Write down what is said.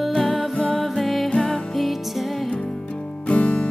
Love of a happy tale.